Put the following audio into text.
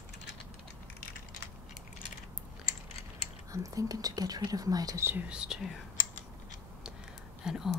I'm thinking to get rid of my tattoos too. And all.